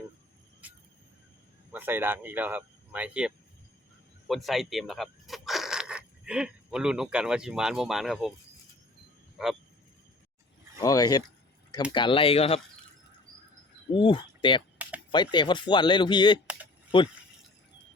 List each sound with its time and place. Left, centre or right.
0.6 s cricket: centre
1.7 s speech: centre
9.4 s a sound: centre
10.8 s speech: centre
13.9 s speech: centre